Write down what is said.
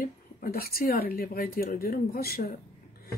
هذا اختياري، اللي بغى يديرو يديرو، مبغاش.